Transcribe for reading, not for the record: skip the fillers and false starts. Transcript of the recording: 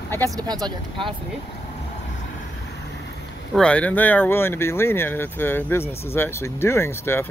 I guess it depends on your capacity. Right, and they are willing to be lenient if the business is actually doing stuff.